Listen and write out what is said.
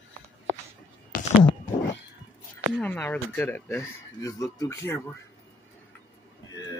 I'm not really good at this. You just look through camera. Yeah.